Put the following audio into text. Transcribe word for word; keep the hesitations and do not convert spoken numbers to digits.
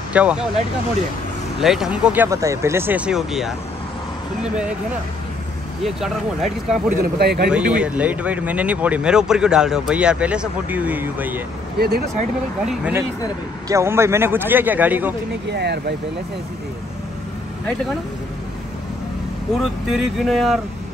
क्या हुआ? क्या लाइट कहाँ फोड़ी है? लाइट हमको क्या पता है, पहले से ऐसे ही होगी यार। सुनने में एक है ना, ये चार्टर को लाइट किस तरह फोड़ी तूने बताया? गाड़ी फूटी हुई। लाइट वाइट मैंने नहीं फोड़ी, मेरे ऊपर क्यों डाल रहे हो भाई यार? पहले से फूटी हुई है भाई ये। ये देखो साइड में कोई गाड़ी मैंने क्या ओम भाई मैंने कुछ किया क्या गाड़ी को? कुछ नहीं किया यार भाई, पहले से ऐसी थी। लाइट लगाना और तेरी क्यों ना यार।